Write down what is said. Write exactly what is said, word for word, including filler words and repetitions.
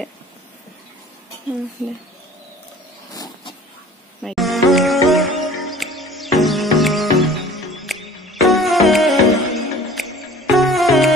दे।